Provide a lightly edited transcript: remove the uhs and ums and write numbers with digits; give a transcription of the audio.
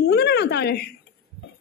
മൂന്നെണ്ണാണോ താഴെ?